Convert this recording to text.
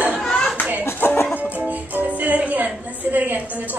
Okay. Let's do that again. Let's do that again from the top.